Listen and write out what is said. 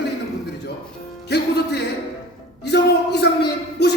있는 분들이죠. 개그 콘서트에 이성호, 이상민.